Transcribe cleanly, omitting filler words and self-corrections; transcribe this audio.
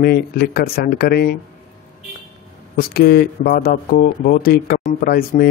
में लिखकर सेंड करें। उसके बाद आपको बहुत ही कम प्राइस में।